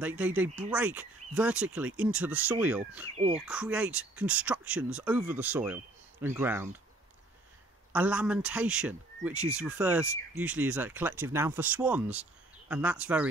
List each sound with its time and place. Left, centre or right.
0.0 s speech: centre
3.2 s speech: centre
3.4 s speech: centre
7.9 s speech: centre